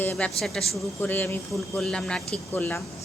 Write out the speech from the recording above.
ব্যবসাটা শুরু করে আমি ভুল করলাম না ঠিক করলাম।